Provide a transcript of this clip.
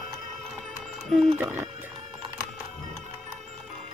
And donut.